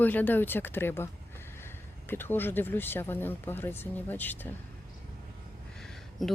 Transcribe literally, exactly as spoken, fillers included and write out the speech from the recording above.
Виглядають як треба. Підходжу, дивлюся, вони он погризані, бачите?